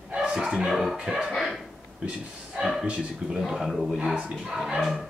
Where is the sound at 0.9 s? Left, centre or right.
Centre.